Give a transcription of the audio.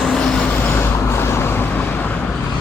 (no speech)